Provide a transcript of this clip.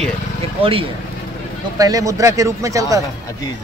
है। ये कौड़ी है, तो पहले मुद्रा के रूप में चलता था। जी।